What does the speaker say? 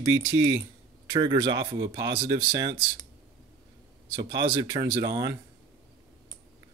IGBT triggers off of a positive sense. So positive turns it on.